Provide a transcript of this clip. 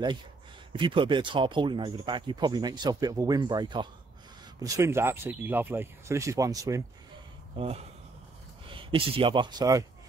If you put a bit of tarpaulin over the back, you probably make yourself a bit of a windbreaker. But the swims are absolutely lovely. So this is one swim. This is the other. So.